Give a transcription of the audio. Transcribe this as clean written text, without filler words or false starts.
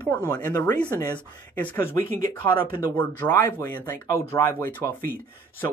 Important one. And the reason is because we can get caught up in the word driveway and think, oh, driveway 12 feet. So